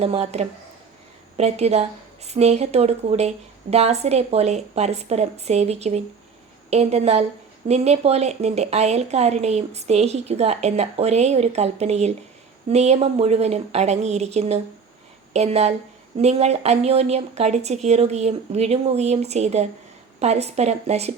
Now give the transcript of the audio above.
മാത്രം. പ്രത്യുത സ്നേഹത്തോടുകൂടെ ദാസരെപ്പോലെ പരസ്പരം സേവിക്കുവിൻ. എന്തെന്നാൽ നിന്നെപ്പോലെ നിന്റെ അയൽക്കാരനെയും സ്നേഹിക്കുക എന്ന ഒരേയൊരു കൽപ്പനയിൽ നിയമം മുഴുവനും അടങ്ങിയിരിക്കുന്നു. എന്നാൽ നിങ്ങൾ അന്യോന്യം കടിച്ചു കീറുകയും വിഴുങ്ങുകയും ചെയ്ത് പരസ്പരം.